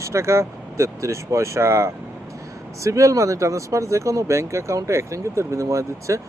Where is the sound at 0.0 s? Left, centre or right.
Right.